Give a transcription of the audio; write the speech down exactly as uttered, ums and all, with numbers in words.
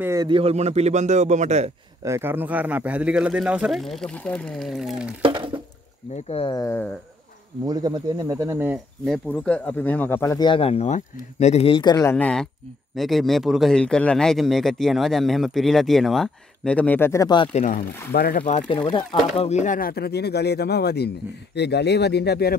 මේ දිය හොල්මන පිළිබඳව ඔබ මට කරුණු කාරණා පැහැදිලි කරලා දෙන්න අවසරයි. මේක පුතා මේ මේක මූලිකම තියෙන්නේ මෙතන මේ මේ පුරුක අපි මෙහෙම කපලා තියා ගන්නවා. මේක හිල් කරලා නෑ. මේක මේ පුරුක හිල් කරලා නෑ. ඉතින් මේක තියෙනවා. දැන් මෙහෙම පිරීලා තියෙනවා. මේක මේ පැත්තට පාත් වෙනවා හැම. බරට පාත් වෙනකොට ආපහු ගිහලා අර අතන තියෙන ගලේ තමයි වදින්නේ. ඒ ගලේ වදින්න අපි අර.